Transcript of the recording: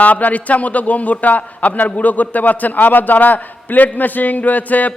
আপনার ইচ্ছা মতো গম ভুট্টা আপনার গুঁড়ো করতে পারছেন। আবার যারা প্লেট মেশিন রয়েছে,